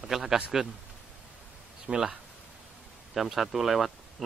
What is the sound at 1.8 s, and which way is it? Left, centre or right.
Speech, centre.